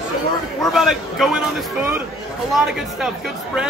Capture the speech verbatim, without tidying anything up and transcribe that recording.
So we're, we're about to go in on this food. A lot of good stuff, good spread.